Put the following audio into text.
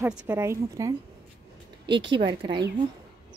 खर्च कराई हूँ फ्रेंड, एक ही बार कराई हूँ।